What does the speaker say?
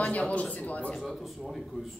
Manje loša situacija. Baš zato su oni koji su